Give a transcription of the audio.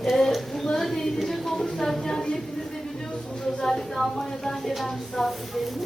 Bunlara değinecek olursak yani hepiniz de biliyorsunuz, özellikle Almanya'dan gelen misafirlerimiz.